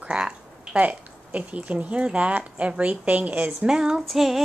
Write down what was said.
Crap. But if you can hear that, everything is melted.